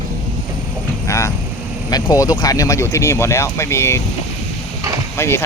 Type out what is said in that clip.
แมคโครทุกคันเนี่ยมาอยู่ที่นี่หมดแล้วไม่มี